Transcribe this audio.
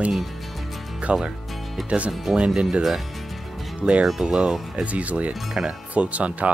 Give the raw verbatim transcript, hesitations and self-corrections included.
Clean color. It doesn't blend into the layer below as easily. It kind of floats on top.